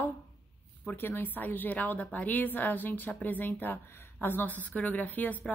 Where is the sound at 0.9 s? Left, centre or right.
Left.